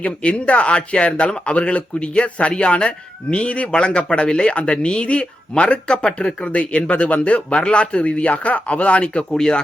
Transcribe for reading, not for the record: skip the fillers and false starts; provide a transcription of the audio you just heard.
எந்த ஆட்சியாக இருந்தாலும் அவர்களுக்குரிய சரியான நீதி வழங்கப்படவில்லை. அந்த நீதி மறுக்கப்பட்டிருக்கிறது என்பது வந்து வரலாற்று ரீதியாக அவதானிக்கக்கூடியதாக.